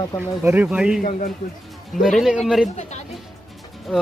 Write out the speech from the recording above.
अरे भाई, मेरे लिए, मेरे।